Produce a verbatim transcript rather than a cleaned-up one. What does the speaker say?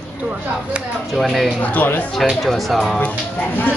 จั่ว จั่วหนึ่ง จั่วด้วย เชิญจั่วสอง